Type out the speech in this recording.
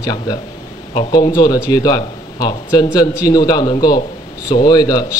讲的，工作的阶段，真正进入到能够所谓的。